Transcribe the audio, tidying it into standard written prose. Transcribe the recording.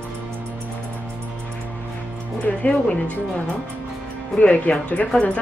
꼬리를 세우고 있는 친구라서 우리가 이렇게 양쪽에 아까 전.